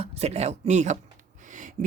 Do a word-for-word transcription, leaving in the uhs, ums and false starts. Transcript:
เสร็จแล้วนี่ครับ